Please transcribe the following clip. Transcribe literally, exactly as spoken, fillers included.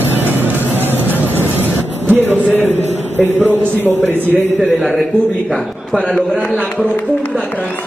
Quiero ser el próximo presidente de la República para lograr la profunda transformación.